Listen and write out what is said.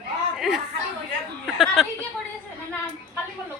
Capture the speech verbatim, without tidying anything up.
কালি কি কৰি আছে জানা? কালি মই।